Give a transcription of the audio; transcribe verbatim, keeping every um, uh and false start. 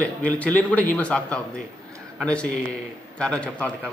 వీళ్ళ చెల్లిని కూడా ఈమె సాకుతా ఉంది అనేసి కారణం చెప్తా ఉంది. కాబట్టి.